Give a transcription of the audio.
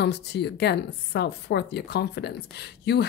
Comes to, again, self-worth, your confidence. You